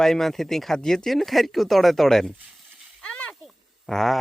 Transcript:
પાઈમાંથી તી ખાધી હતી ને ખારક્યું તોડે તોડે ને. હા.